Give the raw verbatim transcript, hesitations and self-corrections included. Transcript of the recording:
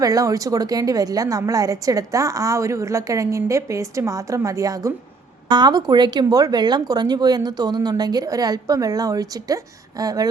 വെള്ളം ഒഴിച്ചു കൊടുക്കേണ്ടി വരില്ല. നമ്മൾ അരച്ചെടുത്ത ആ ഒരു ഉരുളക്കിഴങ്ങിന്റെ പേസ്റ്റ് മാത്രം മതിയാകും. മാവ് കുഴയ്ക്കുമ്പോൾ വെള്ളം കുറഞ്ഞു പോയി എന്ന് തോന്നുന്നുണ്ടെങ്കിൽ ഒരല്പം വെള്ളം ഒഴിച്ചിട്ട് വെള്ളം.